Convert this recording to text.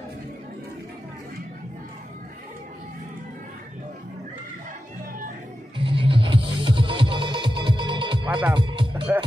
Mantap.